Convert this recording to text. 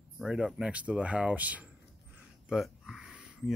Right up next to the house. But, you